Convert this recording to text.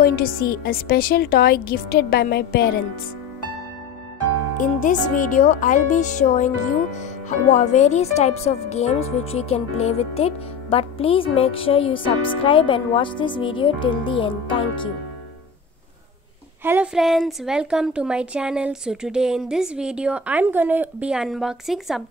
Going to see a special toy gifted by my parents. In this video, I'll be showing you various types of games which we can play with it, but please make sure you subscribe and watch this video till the end. Thank you. Hello friends, welcome to my channel. So today in this video, I'm going to be unboxing some